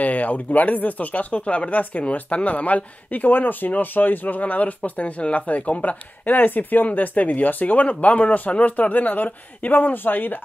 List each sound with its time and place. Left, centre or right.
0.0 s speech: left
6.9 s speech: left